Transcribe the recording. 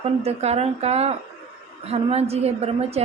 पण कारण का हनुमानजी हे ब्रह्मचारी.